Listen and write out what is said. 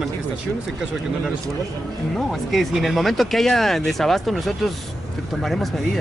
Manifestaciones en caso de que no la resuelvan. No, es que si en el momento que haya desabasto nosotros tomaremos medidas.